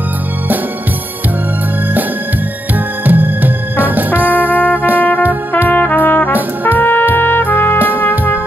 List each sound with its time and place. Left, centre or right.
3.1 s music: right
5.7 s trumpet: left